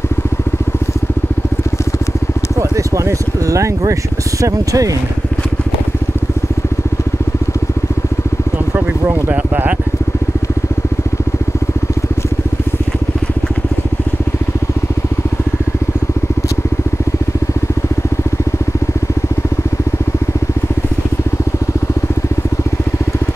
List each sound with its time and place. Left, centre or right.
2.7 s speech: right
8.7 s speech: right